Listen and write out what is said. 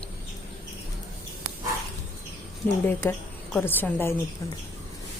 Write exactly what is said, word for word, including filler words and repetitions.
ഇവിടെയൊക്കെ കുറച്ചുണ്ടായി നിൽപ്പുണ്ട്.